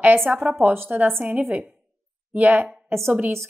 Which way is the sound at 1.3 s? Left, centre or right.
Right.